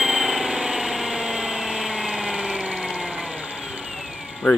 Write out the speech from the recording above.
Very